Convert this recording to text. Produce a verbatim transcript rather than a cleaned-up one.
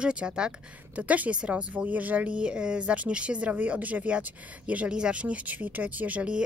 Życia, tak? To też jest rozwój, jeżeli zaczniesz się zdrowiej odżywiać, jeżeli zaczniesz ćwiczyć, jeżeli